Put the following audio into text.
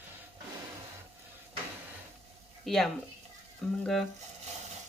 या मग.